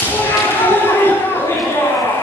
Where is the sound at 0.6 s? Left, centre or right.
Left.